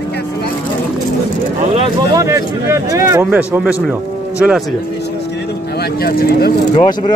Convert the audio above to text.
Avlod bobo necha pul berdi? 15 million. Uchalasiga. Yoshi bir.